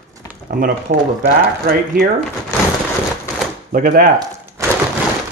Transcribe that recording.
I'm going to pull the back right here. Look at that.